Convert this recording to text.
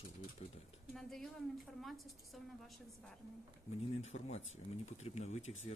Ви відповідаєте? Надаю вам інформацію стосовно ваших звернень. Мені не інформацію, мені потрібна витяг з.